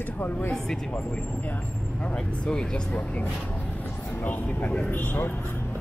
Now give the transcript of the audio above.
City Hall Way. City Hall Way. Yeah. All right, so we're just walking along the Thika Road.